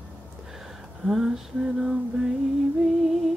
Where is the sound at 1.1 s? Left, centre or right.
Centre.